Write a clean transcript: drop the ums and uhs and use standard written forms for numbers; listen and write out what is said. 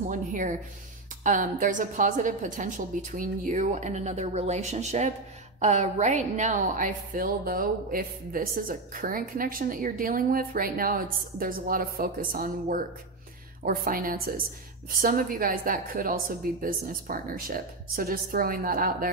One here. There's a positive potential between you and another relationship. Right now, I feel though, if this is a current connection that you're dealing with, right now there's a lot of focus on work or finances. Some of you guys, that could also be business partnership. So just throwing that out there.